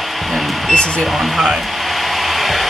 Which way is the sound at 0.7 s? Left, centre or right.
Left.